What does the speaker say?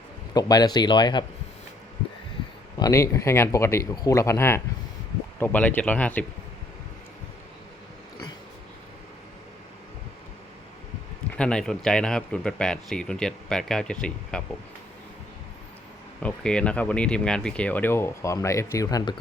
ตกใบละ400ครับ อันนี้ใช้งานปกติคู่ละ1,500ตกใบละ750ท่านไหนสนใจนะครับ 0884078974 ครับผม โอเคนะครับ วันนี้ทีมงาน PK Audio ขออำลา FC ทุกท่านไป